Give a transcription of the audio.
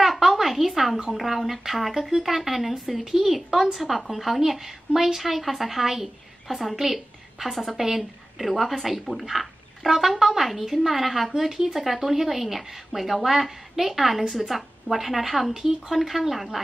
หรับเป้าหมายที่ 3 ของเรานะคะ ก็คือการอ่านหนังสือที่ต้นฉบับของเขาเนี่ยไม่ใช่ภาษาไทย ภาษาอังกฤษ ภาษาสเปน หรือว่าภาษาญี่ปุ่นค่ะ เราตั้งเป้าหมายนี้ขึ้นมานะคะ เพื่อที่จะกระตุ้นให้ตัวเองเนี่ยเหมือนกับว่าได้อ่านหนังสือจากวัฒนธรรมที่ค่อนข้างหลากหลาย